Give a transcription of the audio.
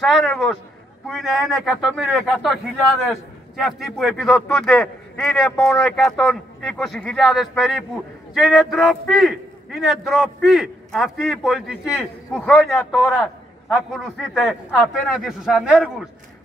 Άνεργος που είναι 1.100.000 και αυτοί που επιδοτούνται είναι μόνο 120.000 περίπου και είναι ντροπή, είναι ντροπή αυτή η πολιτική που χρόνια τώρα ακολουθείται απέναντι στους ανέργους.